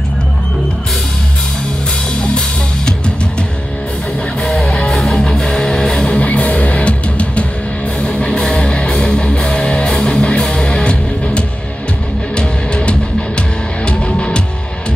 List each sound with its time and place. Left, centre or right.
4.6 s music: centre
4.9 s music: centre
6.1 s music: left